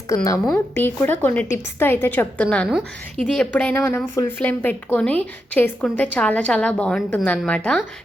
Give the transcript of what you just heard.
చేసుకుందాము. టీ కూడా కొన్ని టిప్స్తో అయితే చెప్తున్నాను. ఇది ఎప్పుడైనా మనం ఫుల్ ఫ్లేమ్ పెట్టుకొని చేసుకుంటే చాలా చాలా బాగుంటుందన్నమాట.